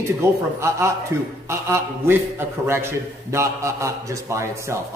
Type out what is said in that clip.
To go from to with a correction, not just by itself.